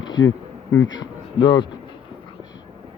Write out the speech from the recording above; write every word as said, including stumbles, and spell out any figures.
iki, üç, dört.